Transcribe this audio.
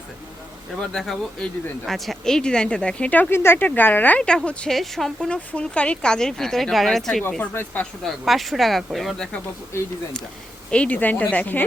এবার দেখাবো এই ডিজাইনটা। আচ্ছা, এই ডিজাইনটা দেখেন, এটাও কিন্তু একটা গারারা। এটা হচ্ছে সম্পূর্ণ ফুলকারি কাজের ভিতরে gharara three piece. Offer price 500 টাকা করে। 500 টাকা করে। এবার দেখাবো আপু এই ডিজাইনটা। এই ডিজাইনটা দেখেন।